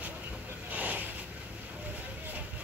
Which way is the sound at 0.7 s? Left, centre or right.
Right.